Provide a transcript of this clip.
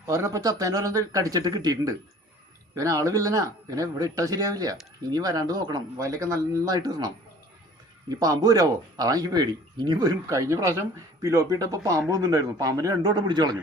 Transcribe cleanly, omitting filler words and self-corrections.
ഒരെണ്ണം ചത്തേനൊരെണ്ണം കടിച്ചിട്ട് കിട്ടിയിട്ടുണ്ട്. ഇവനാള് വില്ലനാ, ഇവനെ ഇവിടെ ഇട്ടാൽ ശരിയാവില്ല. ഇനി വരാണ്ട് നോക്കണം, വലയൊക്കെ നന്നായിട്ട് ഇടണം. ഇനി പാമ്പ് വരാവോ, അതാണ് എനിക്ക് പേടി. ഇനിയും വരും. കഴിഞ്ഞ പ്രാവശ്യം പിലോപ്പി ഇട്ടപ്പോൾ പാമ്പ് വന്നിട്ടുണ്ടായിരുന്നു. പാമ്പിനെ രണ്ടു വട്ടം പിടിച്ചു കളഞ്ഞു.